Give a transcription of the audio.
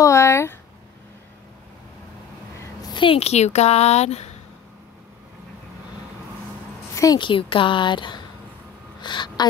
Thank you, God. Thank you, God. I